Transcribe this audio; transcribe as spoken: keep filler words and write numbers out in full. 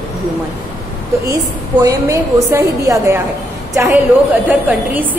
human. तो इस poem में वो सही दिया गया है, चाहे लोग अदर कंट्रीज से।